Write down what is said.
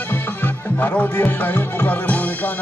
Parodia en la época republicana.